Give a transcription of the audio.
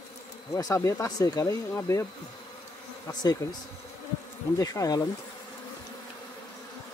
Agora essa abelha tá seca, ela é uma abelha tá seca, viu? Vamos deixar ela, né?